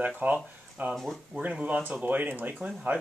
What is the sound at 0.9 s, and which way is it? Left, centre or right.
Speech, centre.